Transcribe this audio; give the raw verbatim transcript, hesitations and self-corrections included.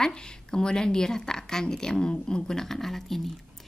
Kemudian diratakan gitu ya menggunakan alat ini.